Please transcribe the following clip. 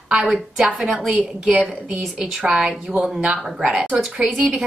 I would definitely give these a try. You will not regret it. So it's crazy because